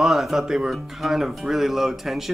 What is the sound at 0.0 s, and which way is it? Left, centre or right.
Speech, centre.